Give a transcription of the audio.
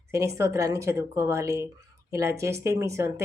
శని స్తోత్రాన్ని చదువుకోవాలి. ఇలా చేస్తే మీ సొంత.